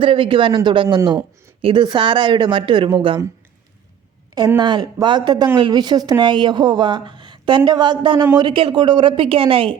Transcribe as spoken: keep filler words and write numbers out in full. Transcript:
ഉപദ്രവിക്കുവാനും തുടങ്ങുന്നു. ഇത് സാറായുടെ മറ്റൊരു മുഖം. എന്നാൽ വാഗ്ദത്തങ്ങളിൽ വിശ്വസ്തനായ യഹോവ തന്റെ വാഗ്ദാനം ഒരിക്കൽ കൂടെ ഉറപ്പിക്കാനായി.